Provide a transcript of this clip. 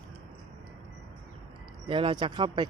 เดี๋ยวเราจะเข้าไป